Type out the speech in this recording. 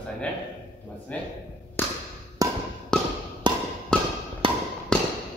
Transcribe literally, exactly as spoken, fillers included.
さいね。いきますね。